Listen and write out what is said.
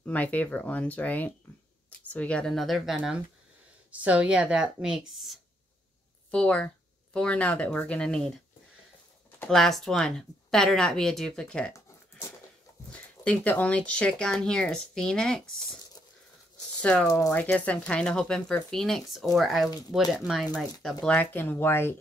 My favorite ones, right? So we got another Venom. So yeah, that makes four. Four now that we're going to need. Last one. Better not be a duplicate. I think the only chick on here is Phoenix. So I guess I'm kind of hoping for Phoenix, or I wouldn't mind like the black and white.